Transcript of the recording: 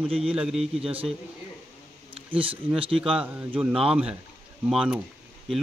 मुझे ये लग रही है कि जैसे इस यूनिवर्सिटी का जो नाम है मानो, ये।